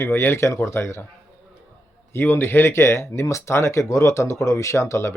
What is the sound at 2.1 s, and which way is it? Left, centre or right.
Speech, left.